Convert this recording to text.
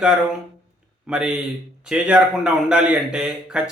అధికారం మరి చేజారకుండా ఉండాలి అంటే.